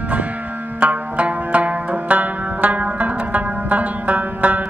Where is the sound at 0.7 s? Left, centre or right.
Right.